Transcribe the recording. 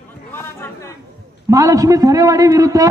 महालक्ष्मी झरेवाडी विरुद्ध.